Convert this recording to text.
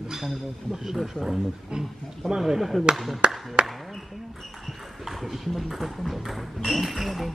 Kann man recht. Ich immer die.